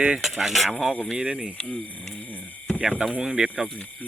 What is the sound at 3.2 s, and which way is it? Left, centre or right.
Speech, right.